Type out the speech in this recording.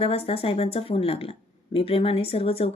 वाजता साहेबांचा फोन लागला. मी प्रेमाने सर्व.